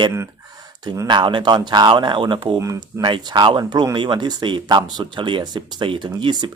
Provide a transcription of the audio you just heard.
นถึงหนาวในตอนเช้านะ อุณหภูมิในเช้าวันพรุ่งนี้วันที่ 4 ต่ำสุดเฉลี่ย 14 ถึง